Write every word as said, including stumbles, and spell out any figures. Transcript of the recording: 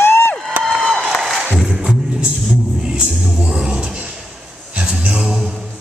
Where the greatest movies in the world have no